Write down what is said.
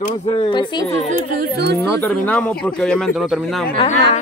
Entonces, Pues sí, no terminamos porque obviamente no terminamos. Ajá.